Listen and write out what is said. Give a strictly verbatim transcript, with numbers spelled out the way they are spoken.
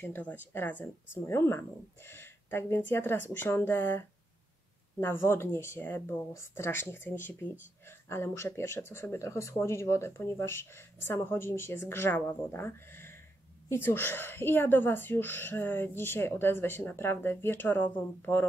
Świętować razem z moją mamą. Tak więc ja teraz usiądę, nawodnię się, bo strasznie chce mi się pić, ale muszę pierwsze co sobie trochę schłodzić wodę, ponieważ w samochodzie mi się zgrzała woda. I cóż, i ja do Was już dzisiaj odezwę się naprawdę wieczorową porą.